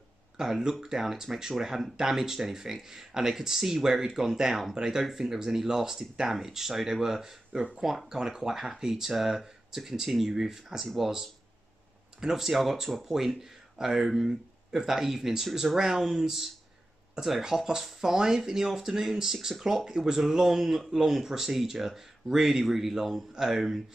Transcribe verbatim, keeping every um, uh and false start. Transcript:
uh, look down it to make sure they hadn't damaged anything, and they could see where it had gone down, but they don't think there was any lasting damage. So they were they were quite kind of quite happy to to continue with as it was. And obviously, I got to a point um, of that evening, so it was around, I don't know, half past five in the afternoon, six o'clock. It was a long, long procedure, really, really long. Um,